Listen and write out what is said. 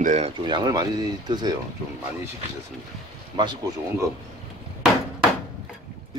네, 좀 양을 많이 드세요. 좀 많이 시키셨습니다. 맛있고 좋은 거.